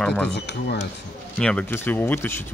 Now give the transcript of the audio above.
Нормально. Это закрывается. Не, так если его вытащить.